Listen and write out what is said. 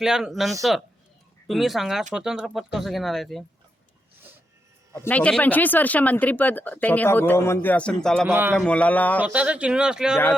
नंतर तुम्ही सांगा, स्वतंत्र पद कसं घेणार आहे ते? नाही, ते 25 वर्ष मंत्रीपद त्यांनी स्वतः होत. गृहमंत्री असेल त्याला आपल्या मुलाला स्वतःचं चिन्ह असल्यावर.